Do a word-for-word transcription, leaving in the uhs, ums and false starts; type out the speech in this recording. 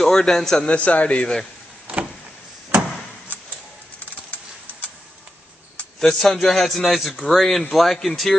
Or dents on this side either. This Tundra has a nice gray and black interior.